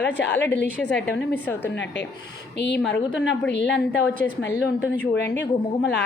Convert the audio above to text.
చాలా delicious ఐటమ్ని miss అవుతున్నట్టే. ఈ మరుగుతున్నప్పుడు ఇల్లంతా వచ్చే స్మెల్ ఉంటుంది చూడండి, గుమగుమలా.